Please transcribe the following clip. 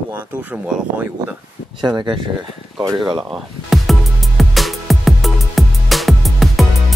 啊，都是抹了黄油的。现在开始搞这个了啊。